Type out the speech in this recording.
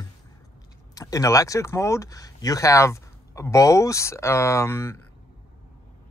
In electric mode, you have both.